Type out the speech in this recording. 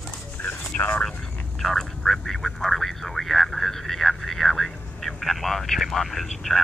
This Charles Rippey with Marley Zoe and his fiancée Allie. You can watch him on his channel.